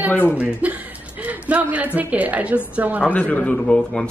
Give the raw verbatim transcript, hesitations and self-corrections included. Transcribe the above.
Play with me. No, I'm gonna take it. I just don't want to. I'm just gonna do the both one.